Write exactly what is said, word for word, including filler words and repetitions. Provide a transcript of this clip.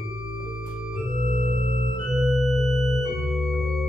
(no speech)